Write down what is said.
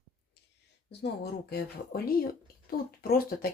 Знову руки в олію, і тут просто.